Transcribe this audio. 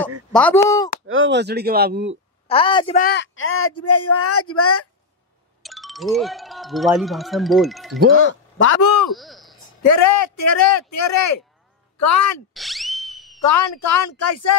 बाबू। ओ भोसड़ी के बाबू। आज बे आज बे आज बे। ए, वो वाली भाषा में बोल। वो बाबू तेरे तेरे तेरे कान कान कान कैसे?